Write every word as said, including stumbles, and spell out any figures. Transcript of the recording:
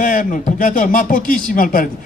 Il purgatorio, ma pochissimo al paradiso.